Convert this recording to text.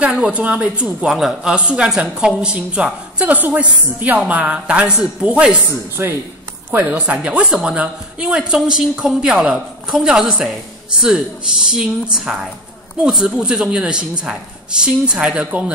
干如果中央被蛀光了，树干成空心状，这个树会死掉吗？答案是不会死，所以会的都删掉。为什么呢？因为中心空掉了，空掉的是谁？是心材，木质部最中间的心材，心材的功能。